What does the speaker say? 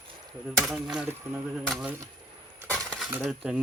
ഇവിടെ ഇങ്ങനെ എടുക്കുന്നത് നമ്മൾ ഇവിടെ ഒരു തെങ്ങ്.